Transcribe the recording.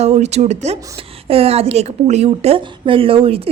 ഒഴിച്ചു കൊടുത്ത് അതിലേക്ക് പുളിയിട്ട് വെള്ളം ഒഴിച്ച്.